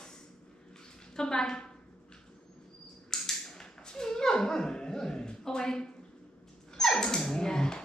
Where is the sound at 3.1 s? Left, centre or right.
Centre.